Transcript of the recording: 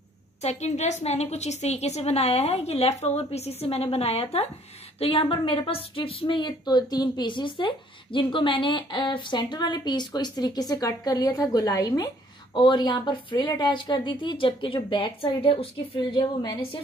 Second dress मैंने कुछ इस तरीके से बनाया है। ये left over pieces से मैंने बनाया था। तो यहाँ पर मेरे पास स्ट्रिप्स में ये तो 3 पीसेस थे जिनको मैंने सेंटर वाले पीस को इस तरीके से कट कर लिया था गोलाई में और यहाँ पर फ्रिल अटैच कर दी थी, जबकि जो बैक साइड है उसकी फ्रिल जो है वो मैंने सिर्फ